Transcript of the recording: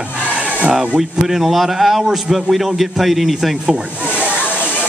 We put in a lot of hours, but we don't get paid anything for it.